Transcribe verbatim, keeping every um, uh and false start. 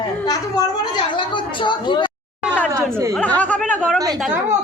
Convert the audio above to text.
এত বড় বড় জানলা করছো কি? তার জন্য হাওয়া খাবে না গরমে, তার জন্য।